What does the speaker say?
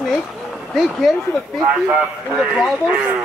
Snake, they get into the 50 in the Bravo.